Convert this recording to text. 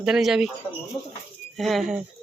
সাবধানে যাবি। হ্যাঁ হ্যাঁ।